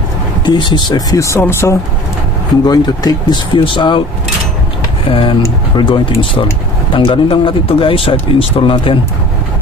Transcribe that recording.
This is a fuse also. I'm going to take this fuse out and we're going to install. Tanggalin lang natin ito, guys, at install natin.